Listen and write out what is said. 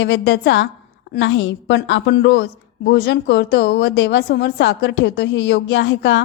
नैवेद्याचा नाही, पण आपण रोज भोजन करतो व देवासमोर साखर ठेवतो, हे योग्य आहे का?